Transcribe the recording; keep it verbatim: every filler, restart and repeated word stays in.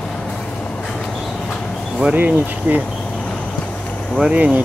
Варенички. Вареники.